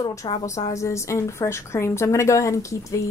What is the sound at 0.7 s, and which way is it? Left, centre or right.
A woman's voice, left.